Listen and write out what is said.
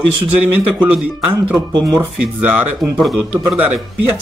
Il suggerimento è quello di antropomorfizzare un prodotto per dare piacere.